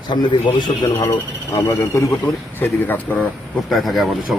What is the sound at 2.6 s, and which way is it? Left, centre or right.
Speech, left.